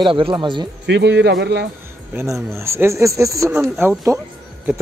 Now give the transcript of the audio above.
Ir a verla más bien. Sí, voy a ir a verla. Ve nada más. Este es un auto que